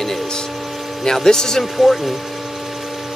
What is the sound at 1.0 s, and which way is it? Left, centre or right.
Speech, centre.